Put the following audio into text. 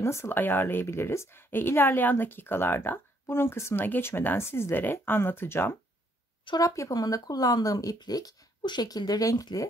Nasıl ayarlayabiliriz? İlerleyen dakikalarda burun kısmına geçmeden sizlere anlatacağım. Çorap yapımında kullandığım iplik bu şekilde renkli.